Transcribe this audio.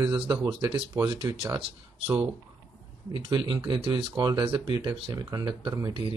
The holes, that is positive charge. So it is called as a p-type semiconductor material.